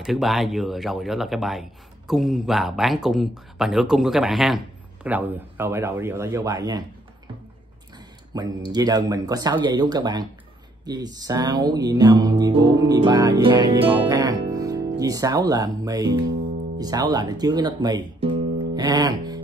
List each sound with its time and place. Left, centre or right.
0.0 s speech: centre
5.0 s music: centre
8.3 s music: centre